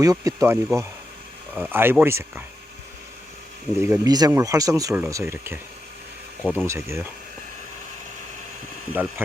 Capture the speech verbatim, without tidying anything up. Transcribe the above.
우윳빛도 아니고 어, 아이보리 색깔. 근데 이거 미생물 활성수를 넣어서 이렇게 고동색이에요. 날파.